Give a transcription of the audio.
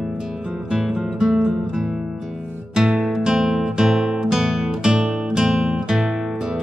(no speech)